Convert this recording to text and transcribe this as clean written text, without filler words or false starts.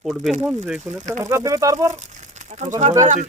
করবেন? এখন যে কোনো একটা সরকার দেবে, তারপর এখন সরকার।